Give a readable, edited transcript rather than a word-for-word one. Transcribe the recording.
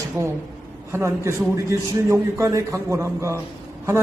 하나님께서 우리에게 주시는 영육간의 강건함과.